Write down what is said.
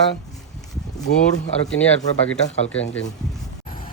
গুড় আর কিনিয়ে এরপরে বাকিটা কালকে।